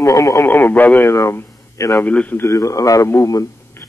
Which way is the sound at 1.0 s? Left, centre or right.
Left.